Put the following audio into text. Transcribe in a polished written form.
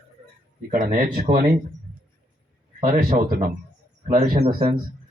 ఇక్కడ నేర్చుకొని ఫ్లరిష్ అవుతున్నాం. Flourish in the sense.